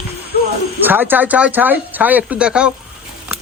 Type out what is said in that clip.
ছাই ছাই ছাই ছাই ছাই একটু দেখাও।